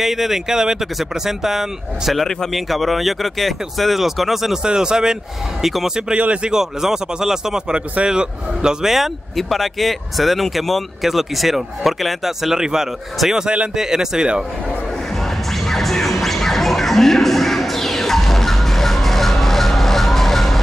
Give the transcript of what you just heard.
En cada evento que se presentan se la rifan bien cabrón. Yo creo que ustedes los conocen, ustedes lo saben. Y como siempre yo les digo, les vamos a pasar las tomas para que ustedes los vean y para que se den un quemón, que es lo que hicieron, porque la neta se la rifaron. Seguimos adelante en este video.